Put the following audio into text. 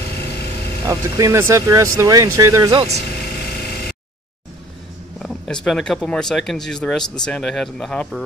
I'll have to clean this up the rest of the way and show you the results. Well, I spent a couple more seconds, used the rest of the sand I had in the hopper